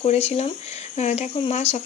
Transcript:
করেছিলাম। দেখো মা।